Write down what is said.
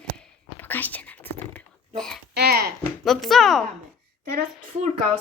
Pokażcie nam, co to było. No, No co? Teraz czwórka.